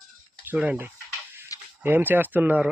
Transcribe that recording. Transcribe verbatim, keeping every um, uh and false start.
చూడండి ఏం చేస్తున్నారు.